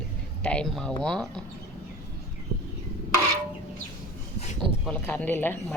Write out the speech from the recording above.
Time ஆகும். இது போல் கரண்டியில்.